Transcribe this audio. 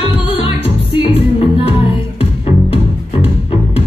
Like gypsies in the night.